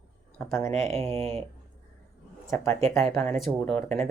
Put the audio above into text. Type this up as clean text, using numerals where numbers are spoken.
അപ്പം അങ്ങനെ ചപ്പാത്തിയൊക്കെ ആയപ്പോൾ അങ്ങനെ ചൂട് കൊടുക്കണേ.